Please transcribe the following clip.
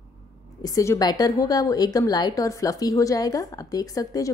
इससे जो बैटर होगा वो एकदम लाइट और फ्लफ़ी हो जाएगा। आप देख सकते हैं जो